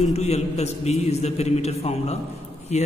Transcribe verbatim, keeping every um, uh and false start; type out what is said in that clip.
Into L plus B is the perimeter formula. Here.